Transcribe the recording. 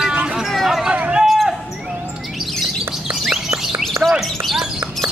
14.